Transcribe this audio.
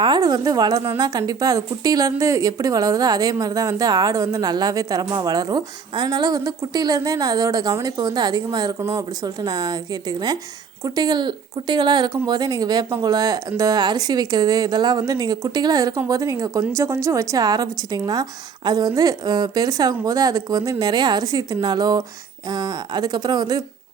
ஆடு வந்து வளரணுன்னா கண்டிப்பாக அது குட்டியிலேருந்து எப்படி வளருதோ அதே மாதிரி தான் வந்து ஆடு வந்து நல்லாவே தரமாக வளரும். அதனால் வந்து குட்டியிலேருந்தே நான் அதோட கவனிப்பு வந்து அதிகமாக இருக்கணும் அப்படி சொல்லிட்டு நான் கேட்டுக்கிறேன். குட்டிகளாக இருக்கும்போதே நீங்கள் வேப்பங்குலை, அந்த அரிசி வைக்கிறது, இதெல்லாம் வந்து நீங்கள் குட்டிகளாக இருக்கும்போது நீங்கள் கொஞ்சம் கொஞ்சம் வச்சு ஆரம்பிச்சிட்டிங்கன்னா அது வந்து பெருசாகும் போது அதுக்கு வந்து நிறைய அரிசி தின்னாலோ, அதுக்கப்புறம் வந்து.